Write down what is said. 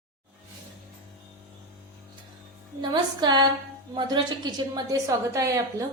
नमस्कार, मधुराच्या किचनमध्ये स्वागत आहे आपलं.